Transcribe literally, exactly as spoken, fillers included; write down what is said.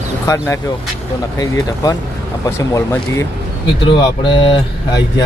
ઉખાડ નાખ્યો, તો નખાઈ દઈએ ટફન, આ પછી મોલમાં જઈએ. મિત્રો, આપણે આવી ગયા.